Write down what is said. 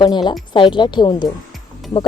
आपण ह्याला साईडला ठेवून देऊ. मग.